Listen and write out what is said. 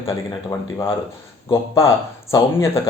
కలిగినటువంటి వారు, గొప్ప సౌమ్యత.